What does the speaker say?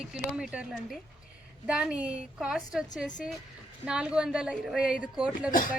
కిలోమీటర్లు అండి. దాని కాస్ట్ వచ్చేసి 425 కోట్ల రూపాయలు.